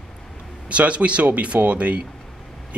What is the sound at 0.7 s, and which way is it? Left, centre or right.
Speech, right.